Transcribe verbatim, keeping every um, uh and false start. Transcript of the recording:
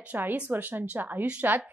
चाळीस वर्षांच्या आयुष्यात.